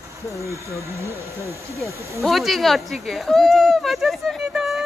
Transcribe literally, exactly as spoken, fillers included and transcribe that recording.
저, 저, 저 찌개. 오징어 찌개. 오, 맞았습니다.